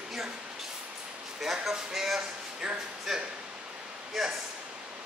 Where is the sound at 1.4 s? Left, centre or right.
Centre.